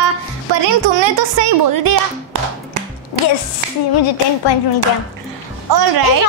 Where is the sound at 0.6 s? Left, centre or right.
Right.